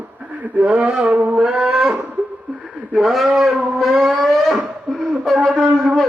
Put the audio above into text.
ইয়া আল্লাহ, ইয়া আল্লাহ, আমাদের।